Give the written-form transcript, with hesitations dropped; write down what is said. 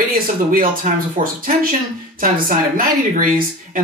Radius of the wheel times the force of tension times the sine of 90 degrees, and